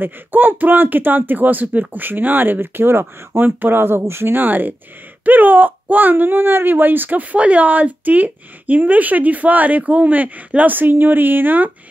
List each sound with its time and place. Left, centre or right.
0.0 s speech: right